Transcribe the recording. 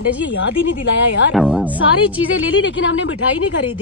जी याद ही नहीं दिलाया यार, सारी चीजें ले ली लेकिन हमने मिठाई नहीं खरीदी।